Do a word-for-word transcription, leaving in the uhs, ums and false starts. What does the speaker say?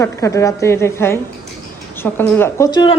শর্টকাটে রাতে এটা খাই। সকালবেলা কচু।